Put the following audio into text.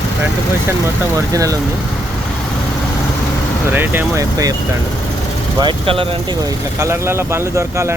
Front position మొత్తం original ఉంది. Rate ఏమో ఎక్కువ చెప్తాడు. వైట్ కలర్ అంటే ఇగో ఇట్లా కలర్లలో బండ్లు దొరకాలంటే.